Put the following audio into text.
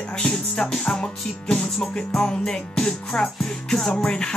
I should stop. I'ma keep going, smoking on that good crop, 'cause I'm red hot.